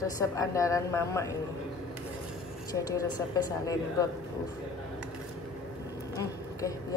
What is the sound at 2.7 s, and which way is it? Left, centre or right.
Speech, centre.